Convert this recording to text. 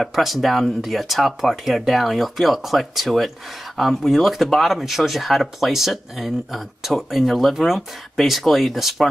By pressing down the top part here down, you'll feel a click to it. When you look at the bottom, it shows you how to place it in your living room. Basically, this front